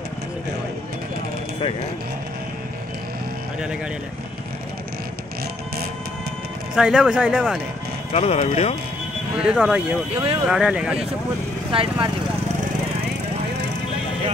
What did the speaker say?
असं काय का? गाडी आल्या, गाडी आल्या. सायल्या सायल्या आले. चालू झाला व्हिडिओ. व्हिडिओ चालू आहे. गाडी आल्या, गाडी. साईड मारली.